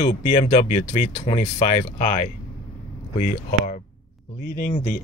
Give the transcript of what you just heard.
BMW 325i. We are bleeding the